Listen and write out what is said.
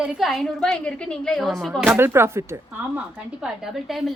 இருக்கு, 500 ரூபாய் எங்க இருக்கு, நீங்களே யோசிச்சுக்கோங்க. Double profit. ஆமா, கண்டிப்பா டபுள் டைம்.